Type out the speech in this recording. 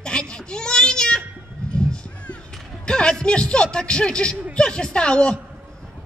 Monia! Kazmierz, co tak krzyczysz? Co się stało?